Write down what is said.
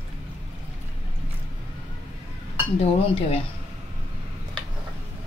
ढवळून ठेवूया.